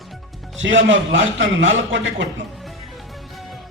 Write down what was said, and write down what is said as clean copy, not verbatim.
CM ಅವ್ರು last ನಂಗೆ 4 ಕೋಟಿ ಕೊಟ್ಟನು.